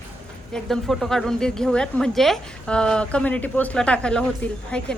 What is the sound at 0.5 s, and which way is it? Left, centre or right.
A woman's voice, centre.